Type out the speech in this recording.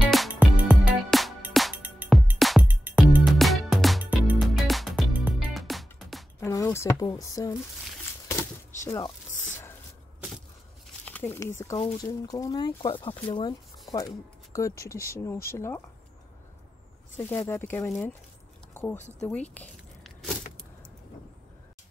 And I also bought some shallots. I think these are Golden Gourmet, quite a popular one, quite a good traditional shallot. So yeah, they'll be going in course of the week.